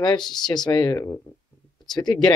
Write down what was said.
Все свои цветы.